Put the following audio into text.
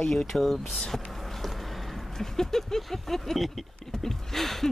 YouTubes.